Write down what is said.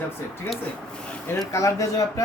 Set, ঠিক আছে? এটার কালার দেওয়া যাবে আপনার।